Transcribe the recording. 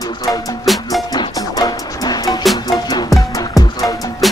How you do your clique? Squeeze the trigger, kill these niggas. How you